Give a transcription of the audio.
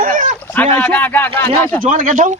আগা আগা আগা আগা। সে আইসো জল গেঠাও।